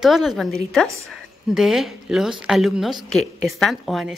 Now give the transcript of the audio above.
Todas las banderitas de los alumnos que están o han